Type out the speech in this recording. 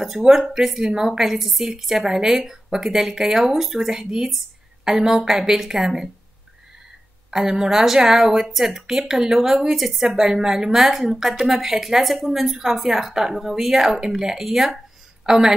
ووردبريس للموقع لتسهيل الكتابة عليه، وكذلك يوست وتحديث الموقع بالكامل. المراجعة والتدقيق اللغوي، تتبع المعلومات المقدمة بحيث لا تكون منسوخة أو فيها أخطاء لغوية أو إملائية أو.